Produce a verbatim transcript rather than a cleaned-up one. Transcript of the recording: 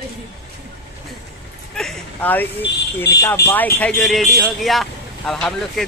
अब इनका बाइक है जो रेडी हो गया। अब हम लोग के।